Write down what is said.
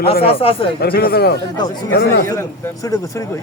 আছে আছে। আরে ফেলে দাও। ছুরি কই, ছুরি কই?